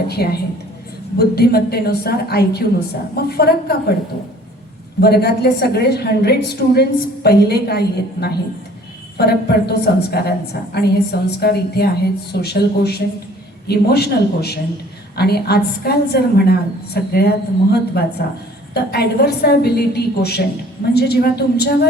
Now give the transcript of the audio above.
आहेत बुद्धिमत्तेनुसार, IQनुसार. मग फरक का पडतो? वर्गातले सगळे 100 स्टुडंट्स पहिले का येत नाहीत? फरक पडतो संस्कारांचा. आणि हे संस्कार इथे आहेत social quotient, emotional quotient आणि आजकाल जर म्हणाल सगळ्यात महत्त्वाचा तर ॲडव्हर्सॅबिलिटी कोशंट, म्हणजे जेव्हा तुमच्यावर